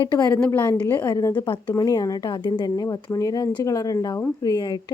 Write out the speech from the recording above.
ആയിട്ട് വരുന്ന പ്ലാന്റിൽ വരുന്നത് 10 മണിയാണ് കേട്ടോ. ആദ്യം തന്നെ 10 മണി ഒരു 5 കളർ ഉണ്ടാവും ഫ്രീ ആയിട്ട്.